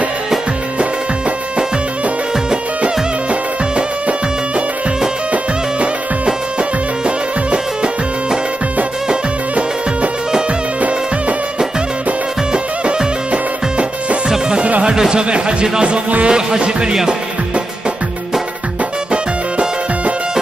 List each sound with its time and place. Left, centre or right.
7.5 s music: right
12.8 s music: right
14.9 s speech: right
16.3 s music: right